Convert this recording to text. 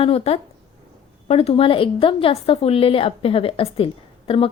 होतात. पण तुम्हाला एकदम जास्त फुललेले अप्पे हवे असतील तर मग.